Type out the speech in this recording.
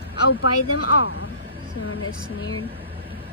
I'll buy them all, Sona sneered.